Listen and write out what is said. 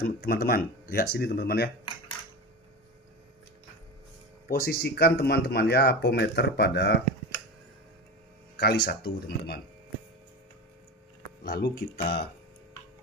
Teman-teman, lihat sini teman-teman ya. Posisikan teman-teman ya avometer pada kali 1 teman-teman. Lalu kita